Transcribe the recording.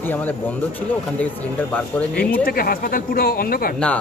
আমাদের বন্ধ ছিল, ওখান থেকে সিলিন্ডার বার করে এই মুহূর্তে কি হাসপাতাল পুরো অন্ধকার? না।